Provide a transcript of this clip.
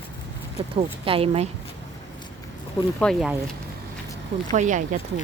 จะถูกใจไหม คุณพ่อใหญ่ คุณพ่อใหญ่จะถูก